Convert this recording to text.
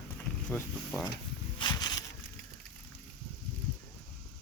Виступає.